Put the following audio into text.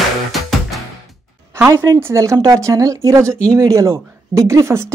Hi friends, welcome to our channel. ఈరోజు ఈ వీడియోలో డిగ్రీ ఫస్ట్